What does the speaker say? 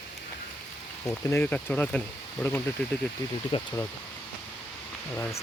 പോത്തിനെയൊക്കെ കച്ചവടമാക്കാനേ ഇവിടെ കൊണ്ടിട്ടിട്ട് കെട്ടിയിട്ടിട്ട് കച്ചവടമാക്കാം. അതാണ്.